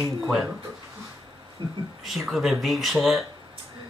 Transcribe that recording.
5. 5 per vincere.